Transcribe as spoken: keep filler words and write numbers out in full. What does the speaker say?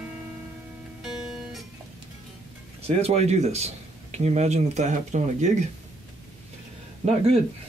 See, that's why I do this. Can you imagine that that happened on a gig? Not good.